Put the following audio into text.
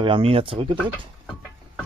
Wir haben ihn jetzt zurückgedrückt.